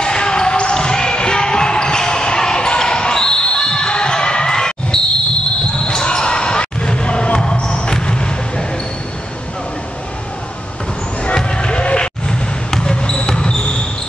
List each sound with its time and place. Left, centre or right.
0.0 s basketball bounce: left
11.3 s basketball bounce: left